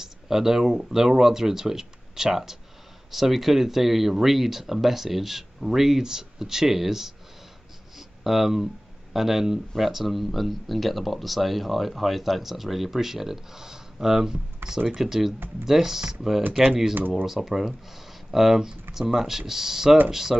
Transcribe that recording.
And they all run through the Twitch chat. So we could, in theory, read a message, read the cheers, and then react to them and get the bot to say, hi, thanks, that's really appreciated. So we could do this, but again using the Walrus operator, to match search. So